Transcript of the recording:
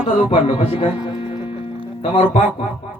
તો ઉપાડ લો, પછી કઈ તમારું પાકું.